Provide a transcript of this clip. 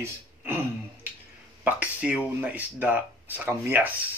Paksiw na isda sa kamyas.